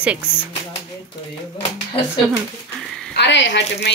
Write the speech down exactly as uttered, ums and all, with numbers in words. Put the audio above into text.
Six. अरे हट, मैं।